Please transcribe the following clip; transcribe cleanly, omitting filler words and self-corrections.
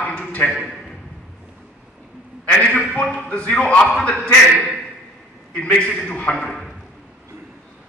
Into 10. And if you put the 0 after the 10, it makes it into 100.